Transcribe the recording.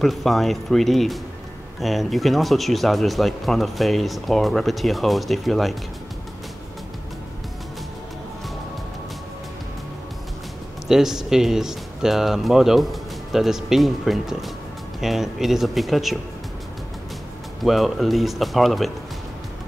Simplify 3D, and you can also choose others like Pronterface or Repetier Host if you like. This is the model that is being printed, and it is a Pikachu. Well, at least a part of it.